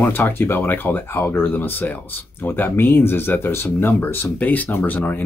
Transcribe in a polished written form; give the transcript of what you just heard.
I want to talk to you about what I call the algorithm of sales. And what that means is that there's some numbers, some base numbers in our